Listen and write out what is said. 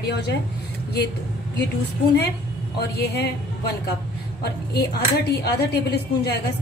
हो जाए। ये 2 स्पून है और ये है 1 कप और ये आधा टेबल स्पून जाएगा।